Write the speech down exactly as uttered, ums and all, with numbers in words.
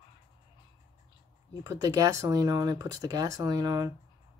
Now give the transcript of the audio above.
You put the gasoline on, it puts the gasoline on.